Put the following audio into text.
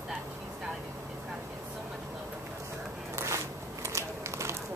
That she's got to get, it's got to get so much lower for her. So, yeah.